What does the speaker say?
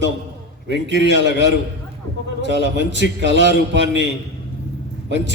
వెంకిర్యాల గారు చాలా మంచి కళారూపాన్ని మంచి.